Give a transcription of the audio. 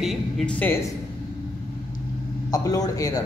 It says upload error.